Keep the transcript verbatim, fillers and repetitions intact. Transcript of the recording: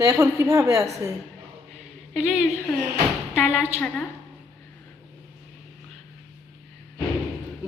এখন কিভাবে আছে? এই যে তালা ছাড়া।